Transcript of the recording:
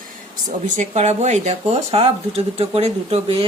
অভিষেক করাবো। এই দেখো সব দুটো দুটো করে দুটো বেল।